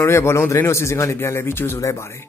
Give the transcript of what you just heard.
တော်တို့ရဲ့ဘောလုံးသတင်းတို့အစီအစဉ်ကနေပြန်လည်ပြီးကြိုဆိုလိုက်ပါတယ်။